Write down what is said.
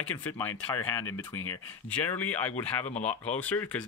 I can fit my entire hand in between here. Generally, I would have them a lot closer because